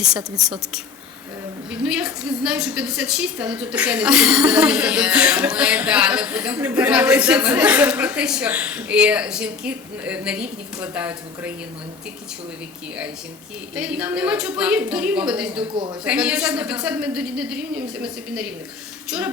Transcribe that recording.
50%. Ну, я знаю, що 56, але тут таке не буду Ні, ми, да, не будемо вдаватися. Ми говоримо про те, що жінки на рівні вкладають в Україну, не тільки чоловіки, а й жінки. І їх Та й нам нема чого дорівнюватись до когось. А Конечно. 50 на 50 ми не дорівнюємося, ми собі на рівних. Вчора.